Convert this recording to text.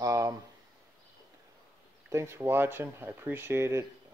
Thanks for watching. I appreciate it.